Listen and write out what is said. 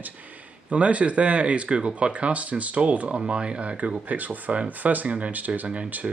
You'll notice there is Google Podcasts installed on my Google Pixel phone. The first thing I'm going to do is I'm going to